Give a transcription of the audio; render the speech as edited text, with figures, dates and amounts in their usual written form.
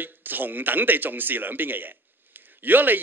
同等地重視兩邊嘅嘢。如果你